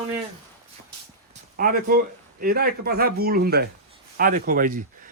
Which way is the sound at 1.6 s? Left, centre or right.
Right.